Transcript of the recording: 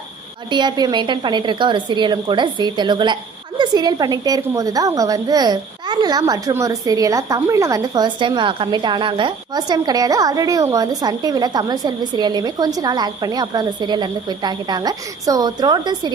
டிஆர்பியை maintain பண்ணிட்டு இருக்க ஒரு சீரியலும் கூட ஜீ தெலுங்குல. அந்த சீரியல் பண்ணிக்கிட்டே இருக்கும்போது தான் அவங்க வந்து பேரலா மற்றும் ஒரு சீரியலா தமிழ்ல வந்து first time commit ஆனாங்க. ஃபர்ஸ்ட் டைம் கிடையாது, ஆல்ரெடி அவங்க வந்து சன் டிவில தமிழ் செல்வி சீரியல்லையுமே கொஞ்ச நாள் ஆக்ட் பண்ணி அப்புறம் அந்த சீரியல்ல இருந்து குவிட் ஆகிட்டாங்க. So through the serial.